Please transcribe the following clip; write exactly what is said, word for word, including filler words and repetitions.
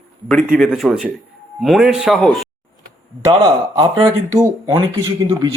বৃদ্ধি পেতে চলেছে। মনের সাহস দ্বারা আপনারা কিন্তু অনেক কিছু কিন্তু বিজয়।